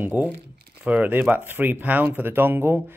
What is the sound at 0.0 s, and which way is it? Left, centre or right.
Speech, right.